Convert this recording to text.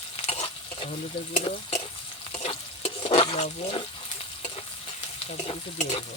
হলুদের গুঁড়ো, লবণ সব কিছু দিয়ে দেবো।